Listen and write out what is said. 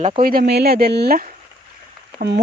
ಕೊಯ್ದ ಮೇಲೆ ಅದೆಲ್ಲ.